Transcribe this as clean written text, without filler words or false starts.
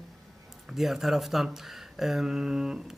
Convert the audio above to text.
Diğer taraftan.